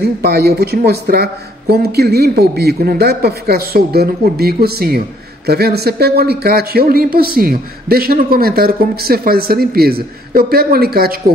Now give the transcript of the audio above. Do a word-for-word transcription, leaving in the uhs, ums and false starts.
Limpar. E eu vou te mostrar como que limpa o bico. Não dá para ficar soldando com o bico assim, ó. Tá vendo? Você pega um alicate, eu limpo assim, ó. Deixa no comentário como que você faz essa limpeza. Eu pego um alicate comum.